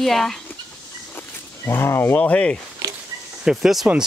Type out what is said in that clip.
Yeah. Wow. Well, hey, if this one's